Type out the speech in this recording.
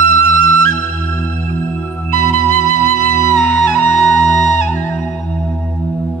(no speech)